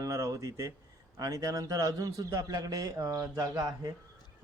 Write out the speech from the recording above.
आहोत इथे. आणि त्यानंतर अजूनसुद्धा आपल्याकडे जागा आहे.